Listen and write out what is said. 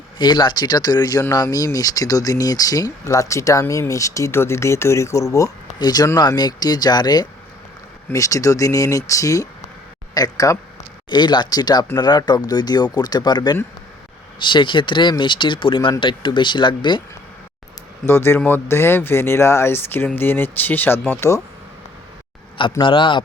এই লাচ্ছিটা তৈরির জন্য আমি মিষ্টি দধি নিয়েছি। লাচ্ছিটা আমি মিষ্টি দধি দিয়ে তৈরি করব। এই জন্য আমি একটি জারে মিষ্টি দধি নিয়ে নিচ্ছি 1 কাপ। এই লাচ্ছিটা আপনারা টক দই দিয়েও করতে পারবেন, সেক্ষেত্রে মিষ্টির পরিমাণটা একটু বেশি লাগবে। দধির মধ্যে vanilla ice cream দিয়ে নিচ্ছি স্বাদ মতো। আপনারা।